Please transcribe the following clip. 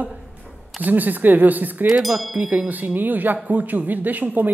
Se você não se inscreveu, se inscreva, clica aí no sininho, já curte o vídeo, deixa um comentário.